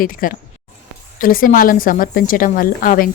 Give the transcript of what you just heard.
ప్రీతికరం. తులసిమాలను సమర్పించడం వల్ల ఆ.